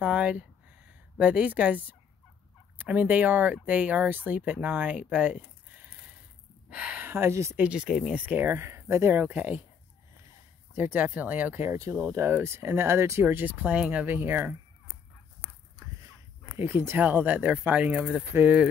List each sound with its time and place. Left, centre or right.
0.0 s speech: centre
7.0 s speech: right
7.5 s speech: right
7.8 s speech: centre
8.1 s speech: right
8.5 s speech: right
10.7 s speech: right
11.6 s speech: right
12.3 s speech: right
16.5 s speech: right
17.0 s speech: right